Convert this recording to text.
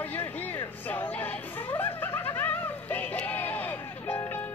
You're here. So let's begin!